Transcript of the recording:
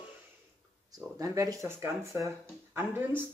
So, dann werde ich das Ganze andünsten.